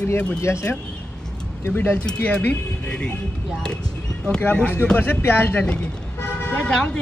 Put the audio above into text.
रही है भुजिया सेव, ये भी डल चुकी है अभी। रेडी। ओके, अब उसके ऊपर से प्याज डलेगी।